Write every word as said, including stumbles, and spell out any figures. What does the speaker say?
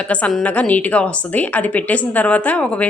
సన్నగా నీట్గా వస్తుంది. అది పెట్టేసిన తర్వాత ఒక.